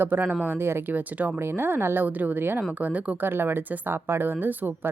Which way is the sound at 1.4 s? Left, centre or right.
Right.